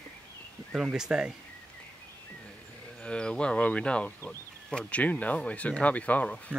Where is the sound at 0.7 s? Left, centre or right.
Centre.